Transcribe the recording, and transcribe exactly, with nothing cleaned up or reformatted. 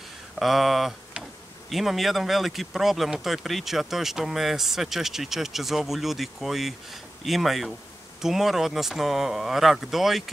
A, imam jedan veliki problem u toj priči, a to je što me sve češće i češće zovu ljudi koji imaju tumor, odnosno rak dojke.